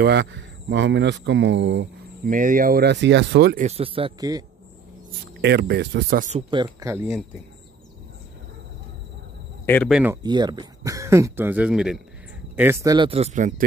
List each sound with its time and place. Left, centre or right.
0.0 s speech: right
2.3 s speech: right
3.6 s speech: right
5.4 s speech: right
6.5 s speech: centre
9.7 s speech: centre
10.2 s speech: centre